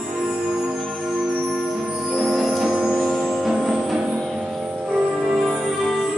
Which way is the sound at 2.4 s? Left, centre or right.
Centre.